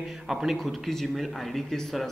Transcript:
अपनी खुद की जीमेल आईडी किस तरह।